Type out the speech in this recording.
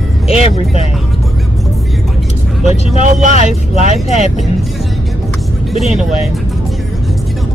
Everything. But you know, life happens. But anyway.